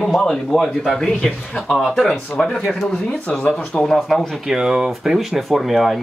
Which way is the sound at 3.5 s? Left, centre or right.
Centre.